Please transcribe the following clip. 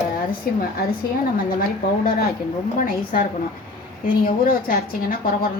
அரிசியும் நம்ம இந்த மாதிரி பவுடராக ஆக்கணும். ரொம்ப நைஸாக இருக்கணும். இது நீங்கள் ஊற வச்சு அரைச்சிங்கன்னா கொர கொரன்னு.